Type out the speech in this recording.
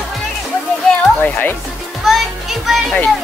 はいはい。はい。